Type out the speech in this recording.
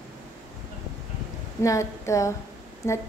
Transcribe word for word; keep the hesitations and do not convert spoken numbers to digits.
Not uh, not.